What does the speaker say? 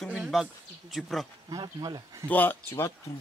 Trouves une bague, tu prends. Voilà. Toi, tu vas trouver.